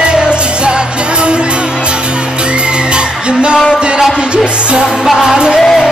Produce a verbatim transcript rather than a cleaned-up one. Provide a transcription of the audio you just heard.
As I can reach. You know that I can use somebody.